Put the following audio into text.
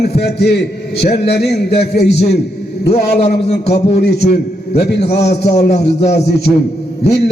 Fethi, şerlerin defi için, dualarımızın kabulü için ve bilhassa Allah rızası için.